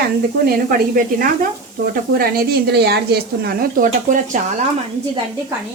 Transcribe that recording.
అందుకు నేను కడిగి పెట్టిన తోటకూర అనేది ఇందులో యాడ్ చేస్తున్నాను. తోటకూర చాలా మంచిదండి, కానీ.